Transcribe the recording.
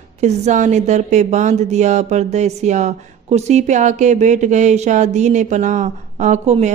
फ़िज़्ज़ा ने दर पे बांध दिया पर्दे सियाह। कुर्सी पे आके बैठ गए शाह दीन पनाह, आंखों में।